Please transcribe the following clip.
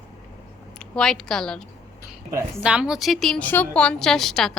White colour. Price. দাম হচ্ছে 350 টাকা।